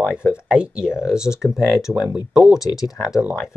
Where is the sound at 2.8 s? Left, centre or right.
Left.